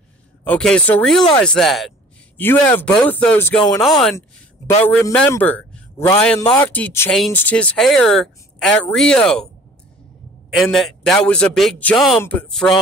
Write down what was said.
Okay, so realize that. You have both those going on, but remember, Ryan Lochte changed his hair at Rio. And that was a big jump.